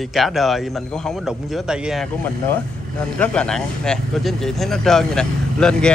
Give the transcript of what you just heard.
Thì cả đời mình cũng không có đụng giữa tay ga của mình nữa, nên rất là nặng nè. Cô chú anh chị thấy nó trơn như nè, lên ga.